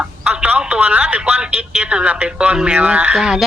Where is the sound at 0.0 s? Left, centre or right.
Centre.